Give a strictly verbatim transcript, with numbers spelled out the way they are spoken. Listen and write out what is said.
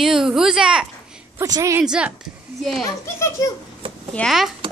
You, who's that? Put your hands up. Yeah. I'm Pikachu. Yeah?